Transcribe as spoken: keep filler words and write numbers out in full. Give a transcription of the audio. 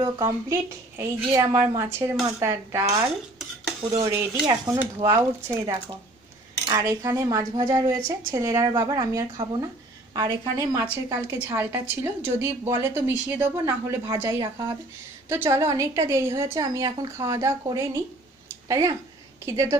Complete. এই যে আমার মাছের মাথার ডাল পুরো রেডি, এখনও ধোয়া উঠছে এই দেখো। আর এখানে মাছ ভাজা রয়েছে ছেলের আর বাবার, আমি আর খাবো না। আর এখানে মাছের কালকে ঝালটা ছিল, যদি বলে তো মিশিয়ে দেবো, না হলে ভাজাই রাখা হবে। তো চলো, অনেকটা দেরি হয়েছে, আমি এখন খাওয়া দাওয়া করে নিই, তাই না? খিদে তো।